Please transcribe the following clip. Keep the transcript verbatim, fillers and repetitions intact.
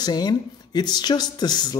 Saying it's just a